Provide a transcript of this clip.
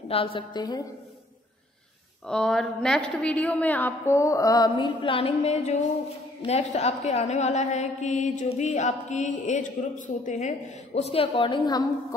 डाल सकते हैं। और नेक्स्ट वीडियो में आपको मील प्लानिंग में जो नेक्स्ट आपके आने वाला है कि जो भी आपकी एज ग्रुप्स होते हैं उसके अकॉर्डिंग हम।